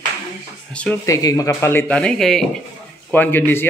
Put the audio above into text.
Swerte kay makapalit ani kay kuan gyud ni siya.